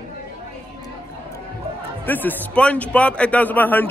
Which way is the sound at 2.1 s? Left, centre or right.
Centre.